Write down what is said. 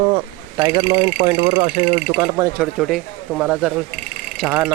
Tiger line पॉईंटवर असे दुकान पण आहे छोटे छोटे. तुम्हाला जर चहा.